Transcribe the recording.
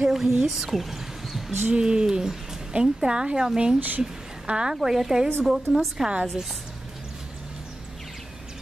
O risco de entrar realmente água e até esgoto nas casas.